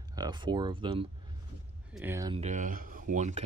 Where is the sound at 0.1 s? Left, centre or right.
Centre.